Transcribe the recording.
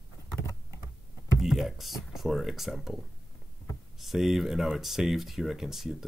EX, for example. Save, and now it's saved. Here I can see it.